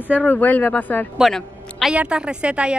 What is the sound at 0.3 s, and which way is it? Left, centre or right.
Speech, left.